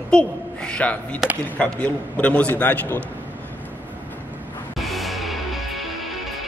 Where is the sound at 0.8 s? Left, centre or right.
Centre.